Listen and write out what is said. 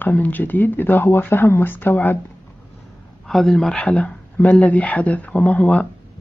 من جديد، إذا هو فهم واستوعب هذه المرحلة، ما الذي حدث وما هو.